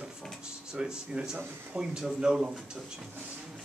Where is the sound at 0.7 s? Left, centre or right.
Centre.